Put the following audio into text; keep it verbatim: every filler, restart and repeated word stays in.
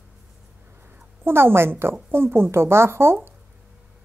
Un aumento, un punto bajo.